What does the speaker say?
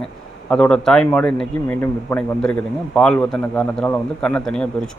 அதோட தாய் மாடு இன்றைக்கி மீண்டும் விற்பனைக்கு வந்திருக்குதுங்க. பால் வத்தின காரணத்தினால வந்து கண்ணை தனியாக பிரித்து.